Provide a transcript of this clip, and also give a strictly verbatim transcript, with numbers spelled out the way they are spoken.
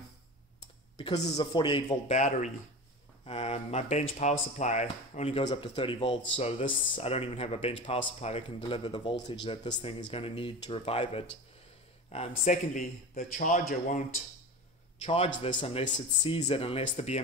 Because this is a forty-eight volt battery, um, my bench power supply only goes up to thirty volts, so this, I don't even have a bench power supply that can deliver the voltage that this thing is gonna need to revive it. Um, secondly, the charger won't charge this unless it sees it, unless the B M